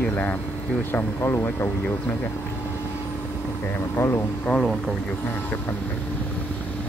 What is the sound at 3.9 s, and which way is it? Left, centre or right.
Speech, left.